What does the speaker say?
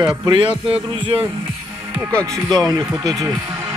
Приятная, друзья. Ну, как всегда, у них вот эти.